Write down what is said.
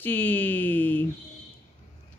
T.